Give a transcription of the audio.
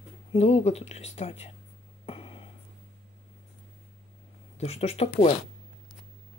Долго тут листать. Да что ж такое?